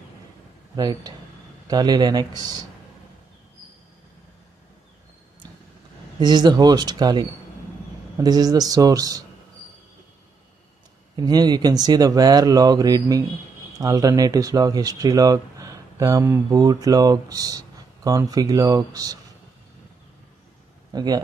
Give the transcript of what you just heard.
Right, Kali Linux. This is the host Kali, and this is the source. In here you can see the var log, readme, alternatives log, history log, term boot logs, config logs. Okay,